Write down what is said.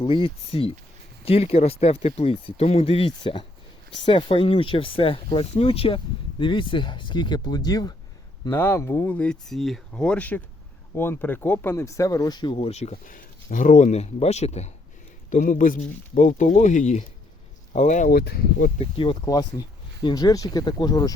Теплиці. Тільки росте в теплиці. Тому дивіться, все файнюче, все класнюче. Дивіться, скільки плодів на вулиці. Горщик, он прикопаний, все вирощую в горщиках. Грони, бачите? Тому без болтології, але от такі от класні інжирчики також вирощую.